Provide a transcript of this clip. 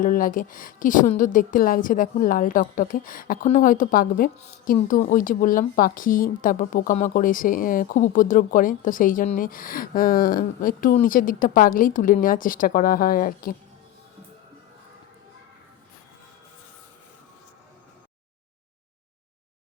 লাগে। কি সুন্দর দেখতে লাগছে দেখুন, লাল টকটকে। এখনও হয়তো পাকবে, কিন্তু ওই যে বললাম পাখি তারপর পোকামাকড় এসে খুব উপদ্রব করে, তো সেই জন্যে একটু নিচের দিকটা পাকলেই তুলে নেওয়ার চেষ্টা করা হয় আর কি।